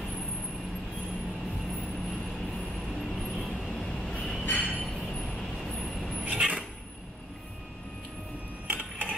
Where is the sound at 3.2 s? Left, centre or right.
Centre.